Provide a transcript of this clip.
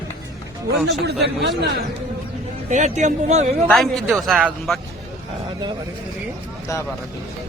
पाहू शकता म्हैस. टाइम किती दिवस आहे अजून बाकी? 10-12 दिवस.